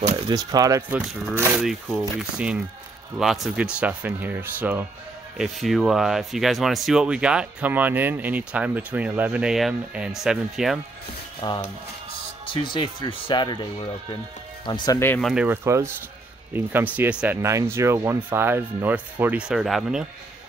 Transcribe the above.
But this product looks really cool. We've seen lots of good stuff in here. So if you guys want to see what we got, come on in anytime between 11 a.m. and 7 p.m. Tuesday through Saturday we're open. On Sunday and Monday we're closed. You can come see us at 9015 North 43rd Avenue.